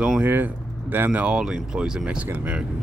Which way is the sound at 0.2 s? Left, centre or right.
Right.